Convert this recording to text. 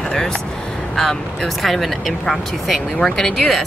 Heather's. It was kind of an impromptu thing. We weren't going to do this.